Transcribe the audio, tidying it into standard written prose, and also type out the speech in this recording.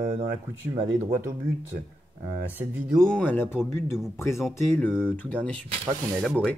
Dans la coutume, aller droit au but. Cette vidéo, elle a pour but de vous présenter le tout dernier substrat qu'on a élaboré.